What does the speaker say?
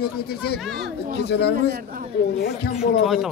O'tirsak, kechalarimiz o'g'liga kam bo'ladi.